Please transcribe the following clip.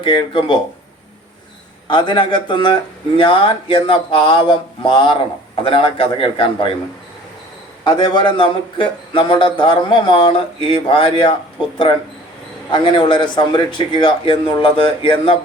കേൾക്കുമ്പോൾ അതിനകത്തുനിന്ന് ഞാൻ എന്ന ഭാവം മാറണം. അതിനാണ് കഥ കേൾക്കാൻ പറയുന്നത്. അതേപോലെ നമുക്ക് നമ്മുടെ ധർമ്മമാണ് ഈ ഭാര്യ, പുത്രൻ അങ്ങനെയുള്ളവരെ സംരക്ഷിക്കുക എന്നുള്ളത് എന്ന.